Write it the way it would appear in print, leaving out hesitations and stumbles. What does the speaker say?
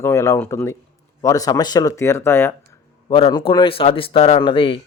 ఎలా ఉంటుంది, వారి సమస్యలు తీరతాయా, వారు అనుకున్నవి సాధిస్తారా అన్నది.